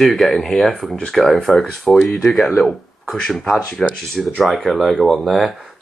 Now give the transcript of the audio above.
Do get in here, if we can just get that in focus for you, you do get a little cushion pads. You can actually see the Draico logo on there.